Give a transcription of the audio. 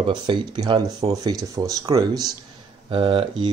Rubber feet. Behind the 4 feet are four screws. You